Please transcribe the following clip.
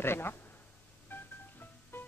Prego.